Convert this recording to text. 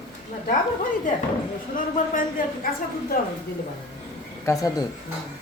না, ডাবের পানি দেয়, সোনার উপর পানি দেয়, কাঁচা দুধ দেওয়া দিলে ভালো। কাঁচা দুধ।